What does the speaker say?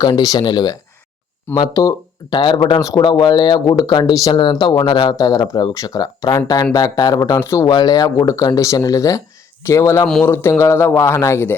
ಕಂಡೀಷನಲ್ಲಿವೆ ಮತ್ತು tyre buttons ಕೂಡ ಒಳ್ಳೆಯ ಗುಡ್ ಕಂಡೀಷನ್ ಅಂತ ಓನರ್ ಹೇಳ್ತಾ ಇದ್ದಾರೆ ಪ್ರಿಯ ವೀಕ್ಷಕರ. Front and back tyre buttons ಒಳ್ಳೆಯ ಗುಡ್ ಕಂಡೀಷನಲ್ಲಿದೆ. ಕೇವಲ 3 ತಿಂಗಳದ ವಾಹನ ಆಗಿದೆ.